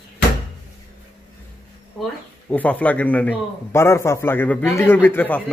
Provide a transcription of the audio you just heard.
ও Faf লাগের না নি? বারার Faf লাগে, বা বিল্ডিংর ভিতরে ফাফ।